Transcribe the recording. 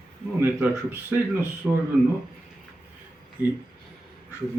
Ну, не так, щоб сильно солю, но і щоб